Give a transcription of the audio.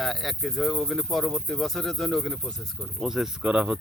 1 KG হয়, ওগুলো পরবর্তী বছরের জন্য ওগুলো প্রসেস করবো। প্রসেস করা হচ্ছে।